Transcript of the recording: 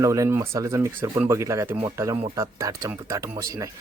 लावले आणि मसाल्याचा मिक्सर पण बघितला का, ते मोठाच्या मोठा ताटच्या ताट मशीन आहे.